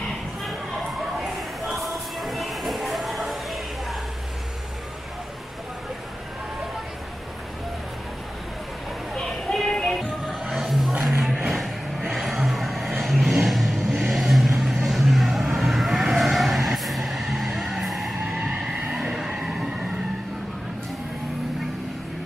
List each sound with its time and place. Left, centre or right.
1.2 s a sound: centre
9.1 s music: centre
13.0 s vehicle: centre